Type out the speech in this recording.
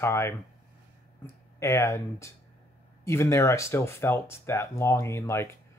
Time. And even there, I still felt that longing, like,